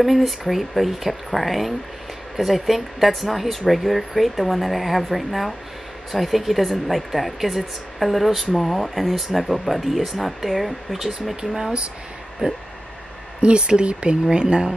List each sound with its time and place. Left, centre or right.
0.0 s speech: centre
12.4 s speech: right